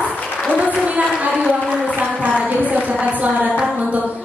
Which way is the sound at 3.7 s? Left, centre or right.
Right.